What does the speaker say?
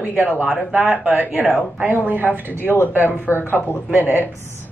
We get a lot of that, but you know, I only have to deal with them for a couple of minutes.